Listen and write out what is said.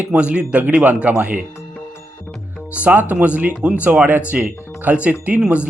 एक मजली दगडी बांधकाम आहे. 7 मजली उंच वाड्याचे खालचे 3 मजली.